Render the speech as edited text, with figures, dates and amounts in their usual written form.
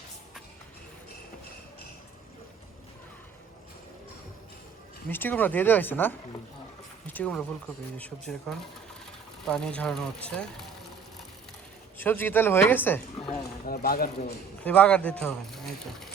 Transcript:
মিষ্টি কুমড়া দিয়ে দেওয়া হয়েছে না? মিষ্টি কুমড়া, ফুলকপি, এই সবজি এখন পানি ঝরানো হচ্ছে। সবজি কি তাহলে হয়ে গেছে? হ্যাঁ, বাগার দেবো। এই বাগার দিতে হবে, এই তো।